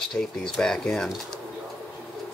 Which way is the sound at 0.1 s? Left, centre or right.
Centre.